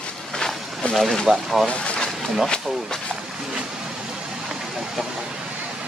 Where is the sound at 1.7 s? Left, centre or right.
Left.